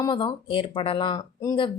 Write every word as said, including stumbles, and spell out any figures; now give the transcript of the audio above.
தாமதம் ஏற்படலாம். உங்கள்.